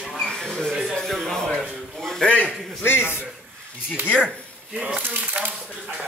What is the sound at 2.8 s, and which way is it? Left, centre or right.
Speech, left.